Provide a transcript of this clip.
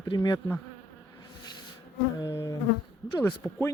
Приметна. Бджоли спокійні.